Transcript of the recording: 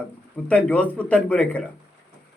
Puthen Jose Puthenpurackal.